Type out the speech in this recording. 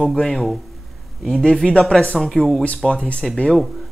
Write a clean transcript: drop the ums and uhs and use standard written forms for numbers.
Ganhou. E devido à pressão que o Sport recebeu,